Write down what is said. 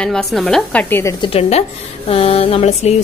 Canvas നമ്മൾ cut ചെയ്തെടുത്തിട്ടുണ്ട്. നമ്മൾ സ്ലീവ്.